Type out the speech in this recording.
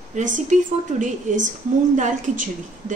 Recipe for today is Moong Dal Khichadi. The